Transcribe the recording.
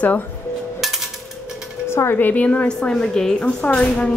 So, sorry, baby. And then I slammed the gate. I'm sorry, honey.